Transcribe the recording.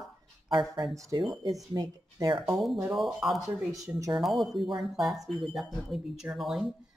our friends do is make their own little observation journal. If we were in class, we would definitely be journaling.